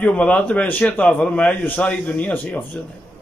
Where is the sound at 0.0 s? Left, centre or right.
Left.